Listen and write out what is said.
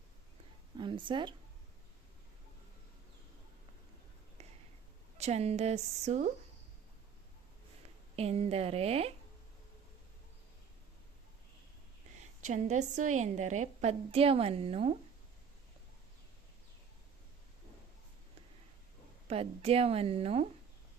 Answer ಛಂದಸ್ಸು ಎಂದರೆ ಪದ್ಯವನ್ನು.